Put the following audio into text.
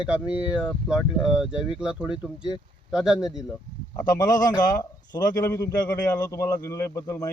आम्ही प्लॉट जैविकला थोडी तुमची प्राधान्य दिलं. आता मला सांगा, सुरुवातीला मी तुमच्याकडे आलो, तुम्हाला ग्रीन लाईफबद्दल माहिती.